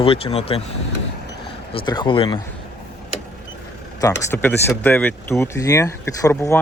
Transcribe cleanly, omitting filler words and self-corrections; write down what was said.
Витягнути за 3 хвилини. Так, 159 тут є підфарбування.